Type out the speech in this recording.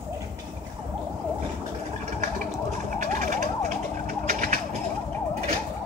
(no speech)